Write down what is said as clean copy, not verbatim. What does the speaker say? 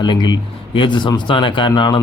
അല്ലെങ്കിൽ ഏത് സംസ്ഥാനക്കാരനാണെന്ന്.